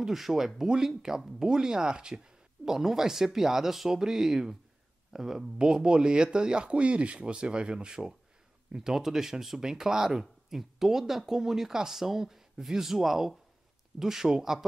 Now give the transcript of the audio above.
Do show é bullying, que é bullying arte. Bom, não vai ser piada sobre borboleta e arco-íris que você vai ver no show. Então eu estou deixando isso bem claro em toda a comunicação visual do show.